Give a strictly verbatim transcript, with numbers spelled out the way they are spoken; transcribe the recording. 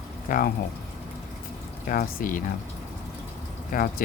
เก้าหก เก้าสี่นะครับ เก้าเจ็ด